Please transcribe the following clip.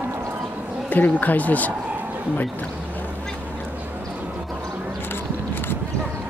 テレビ解説者、今言った。